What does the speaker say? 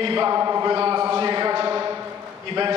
Warunków, by do nas przyjechać i będzie.